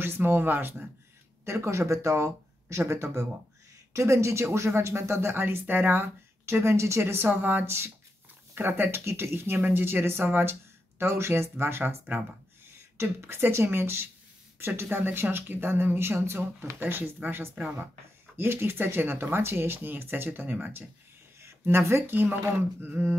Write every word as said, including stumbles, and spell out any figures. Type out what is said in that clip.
Jest mało ważne. Tylko żeby to, żeby to było. Czy będziecie używać metody Alistera, czy będziecie rysować krateczki, czy ich nie będziecie rysować, to już jest wasza sprawa. Czy chcecie mieć przeczytane książki w danym miesiącu, to też jest wasza sprawa. Jeśli chcecie, no to macie, jeśli nie chcecie, to nie macie. Nawyki mogą